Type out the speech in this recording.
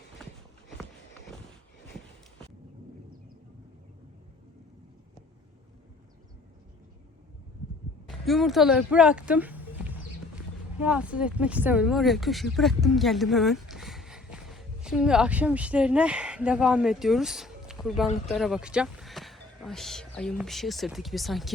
Yumurtaları bıraktım. Rahatsız etmek istemedim. Oraya köşeye bıraktım, geldim hemen. Şimdi akşam işlerine devam ediyoruz. Kurbanlıklara bakacağım. Ay, ayım bir şey ısırdı gibi sanki.